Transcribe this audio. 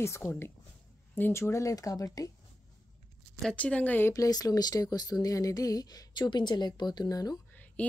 తీసుకోండి. నేను చూడలేదు కాబట్టి ఖచ్చితంగా ఏ ప్లేస్లో మిస్టేక్ వస్తుంది అనేది చూపించలేకపోతున్నాను. ఈ